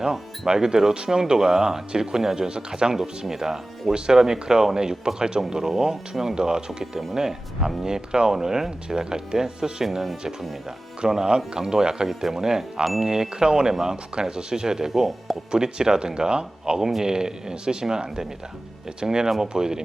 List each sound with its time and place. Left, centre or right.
0.0 s speech: right
2.5 s speech: right
3.2 s speech: centre
3.9 s speech: right
9.8 s speech: centre
11.0 s speech: centre
12.8 s speech: centre
13.1 s speech: right